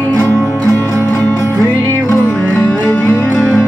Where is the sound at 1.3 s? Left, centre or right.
Left.